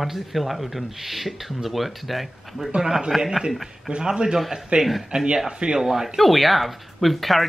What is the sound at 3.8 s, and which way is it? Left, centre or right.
Speech, right.